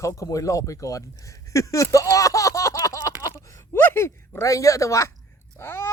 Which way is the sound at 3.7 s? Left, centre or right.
Left.